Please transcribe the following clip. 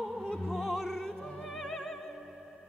Corte.